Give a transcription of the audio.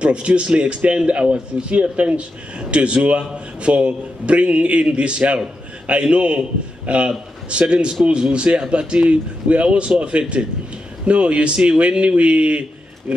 Profusely extend our sincere thanks to Zuva for bringing in this help. I know certain schools will say, "But we are also affected." No, you see, when we